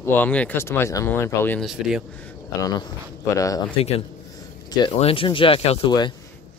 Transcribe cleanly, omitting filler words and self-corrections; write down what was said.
Well, I'm going to customize Emiline probably in this video. I don't know. But I'm thinking get Lantern Jack out the way.